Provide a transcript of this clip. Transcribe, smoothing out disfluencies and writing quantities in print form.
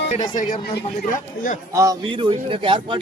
SI గారు ఉన్నారు మన దగ్గర. వీరు ఇక్కడ ఏర్పాటు.